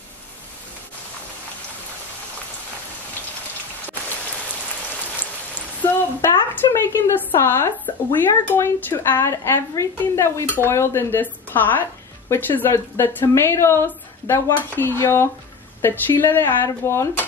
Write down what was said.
So back to making the sauce, we are going to add everything that we boiled in this pot, which is the tomatoes, the guajillo, the chile de árbol.